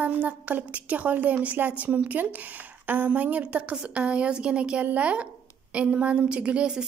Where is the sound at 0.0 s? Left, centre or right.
Right.